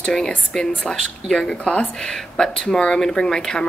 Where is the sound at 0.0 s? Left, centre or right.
Centre.